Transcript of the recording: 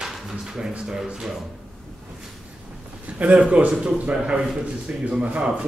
in his playing style as well. And then, of course, I've talked about how he puts his fingers on the harp.